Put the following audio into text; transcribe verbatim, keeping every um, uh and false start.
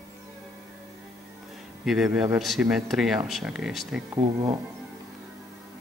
Y debe haber simetría, o sea que este cubo.